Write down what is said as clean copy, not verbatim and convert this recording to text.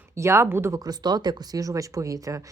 Я буду використовувати як освіжувач повітря.